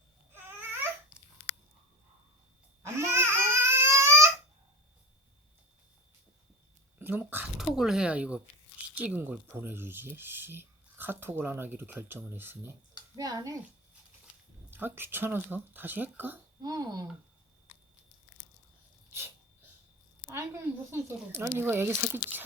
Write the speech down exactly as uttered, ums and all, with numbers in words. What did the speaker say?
안 먹을 거야? 이거 뭐 카톡을 해야 이거 찍은 걸 보내주지. 씨. 카톡을 안 하기로 결정을 했으니. 왜 안 해? 아, 귀찮아서 다시 할까? 응. 아니, 그럼 무슨 소리? 아니, 이거 애기 사진.